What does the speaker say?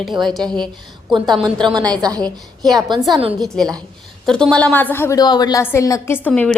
ठेवायचे आहे, कोणता मंत्र म्हणायचा आहे, हे आपण जाणून घेतलेलं आहे. तर तुम्हाला माझा हा व्हिडिओ आवडला असेल, नक्कीच तुम्ही व्हिडिओ.